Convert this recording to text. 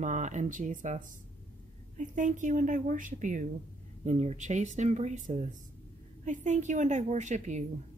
and Jesus. I thank you and I worship you in your chaste embraces. I thank you and I worship you.